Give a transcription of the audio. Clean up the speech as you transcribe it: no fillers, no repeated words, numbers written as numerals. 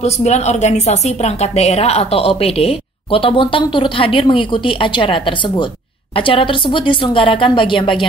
Organisasi Perangkat Daerah atau OPD, Kota Bontang turut hadir mengikuti acara tersebut. Acara tersebut diselenggarakan bagian-bagian